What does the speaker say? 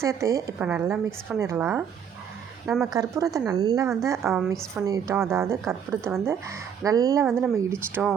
சேர்த்து இப்போ நல்லா மிக்ஸ் பண்ணிடலாம். நம்ம கற்பூரத்தை நல்லா வந்து மிக்ஸ் பண்ணிட்டோம். அதாவது கற்பூரத்தை வந்து நல்லா வந்து நம்ம இடிச்சிட்டோம்.